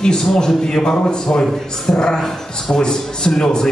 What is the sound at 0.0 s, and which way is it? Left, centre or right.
A man's voice, left.